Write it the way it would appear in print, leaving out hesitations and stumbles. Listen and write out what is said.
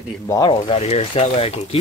These bottles out of here so that way I can keep.